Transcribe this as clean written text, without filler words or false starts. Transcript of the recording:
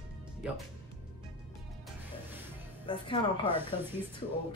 Yep. That's kind of hard because he's too old.